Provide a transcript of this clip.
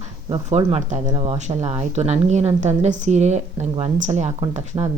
ಇವಾಗ ಫೋಲ್ಡ್ ಮಾಡ್ತಾ ಇದ್ದಲ್ಲ, ವಾಶೆಲ್ಲ ಆಯಿತು. ನನಗೇನಂತಂದರೆ ಸೀರೆ ನಂಗೆ ಒಂದ್ಸಲ ಹಾಕೊಂಡ ತಕ್ಷಣ.